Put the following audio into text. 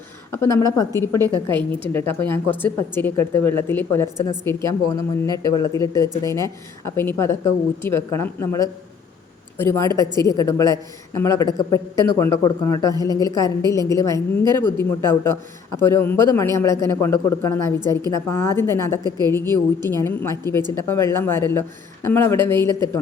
അപ്പോൾ നമ്മളെ പത്തിരിപ്പൊടിയൊക്കെ കഴിഞ്ഞിട്ടുണ്ട് കേട്ടോ. അപ്പോൾ ഞാൻ കുറച്ച് പച്ചരിയൊക്കെ എടുത്ത് വെള്ളത്തിൽ പുലർച്ചെ നിസ്കരിക്കാൻ പോകുന്ന മുന്നിട്ട് വെള്ളത്തിലിട്ട് വെച്ചതിനെ. അപ്പോൾ ഇനിയിപ്പോൾ അതൊക്കെ ഊറ്റി വെക്കണം. നമ്മൾ ഒരുപാട് പച്ചരിയൊക്കെ ഇടുമ്പോഴേ നമ്മളവിടെയൊക്കെ പെട്ടെന്ന് കൊണ്ടു കൊടുക്കണം കേട്ടോ. അല്ലെങ്കിൽ കറണ്ട് ഇല്ലെങ്കിൽ ഭയങ്കര ബുദ്ധിമുട്ടാവും കേട്ടോ. അപ്പോൾ ഒരു 9 മണിയാകുമ്പോഴൊക്കെ തന്നെ കൊണ്ടു കൊടുക്കണം എന്നാണ് വിചാരിക്കുന്നത്. അപ്പോൾ ആദ്യം തന്നെ അതൊക്കെ കഴുകി ഊറ്റി ഞാൻ മാറ്റി വെച്ചിട്ട് അപ്പോൾ വെള്ളം വാരല്ലോ, നമ്മളവിടെ വെയിലത്തിട്ട്.